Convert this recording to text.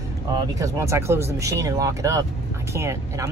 Because once I close the machine and lock it up, I can't, and I'm